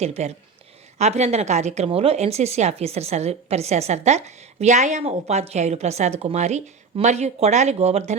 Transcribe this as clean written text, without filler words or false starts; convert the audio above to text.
తెలిపారు. అభినందన కార్యక్రమంలో NCC officer Parisa Sardar, వ్యాయామ ఉపాధ్యాయులు ప్రసాద్ కుమారి మరియు కొడాలి గోవర్ధన.